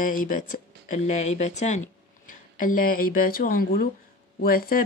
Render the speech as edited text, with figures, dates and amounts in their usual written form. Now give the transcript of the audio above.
اللاعبتان. اللاعبات غنقولوا. وثب.